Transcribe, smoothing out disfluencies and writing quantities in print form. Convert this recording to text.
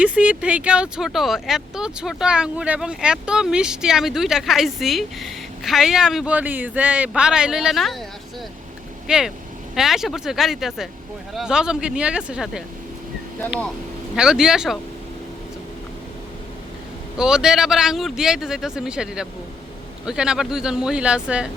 BC থেকেও ছোট, এত ছোট আঙ্গুর এবং এত মিষ্টি। আমি দুইটা খাইছি, খাইয়ে আমি বলি যে বাড়াই লইলে না কে? হ্যাঁ, এসে পড়ছে, গাড়িতে আছে, জজমকে নিয়ে গেছে সাথে। কেন? হ্যাঁ গো, দিয়ে আসো। তো ওদের আবার আঙ্গুর দিয়াইতে যাইতেছে মিশারি আব্বু। ওইখানে আবার দুইজন মহিলা আছে।